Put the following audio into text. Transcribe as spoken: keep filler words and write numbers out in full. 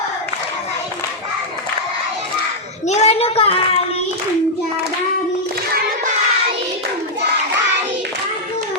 निवडणूक आली तुमच्या दारी. निवडणूक आली तुमच्या दारी. पाच.